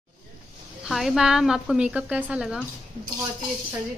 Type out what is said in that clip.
Hi ma'am, आपको makeup कैसा लगा? बहुत ही अच्छा जी।